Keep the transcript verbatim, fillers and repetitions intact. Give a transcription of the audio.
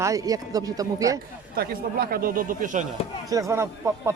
Jak dobrze to mówię? Tak, jest to blacha do, do, do pieczenia. Czyli tak zwana pa,